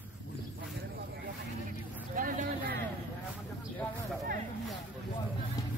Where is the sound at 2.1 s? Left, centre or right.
Right.